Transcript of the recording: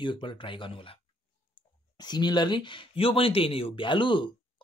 यो एकपल्ट ट्राई गर्नु होला। सिमिलरली यो पनि त्यही नै हो, भ्यालु।